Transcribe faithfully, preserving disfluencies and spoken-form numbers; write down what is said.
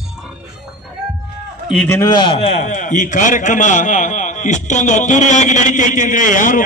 ಈ ದಿನದ ಈ ಕಾರ್ಯಕ್ರಮ ಇಷ್ಟೊಂದು ಅದ್ದೂರಿಯಾಗಿ ನಡೀತೈತೆ ಅಂದ್ರೆ ಯಾರು.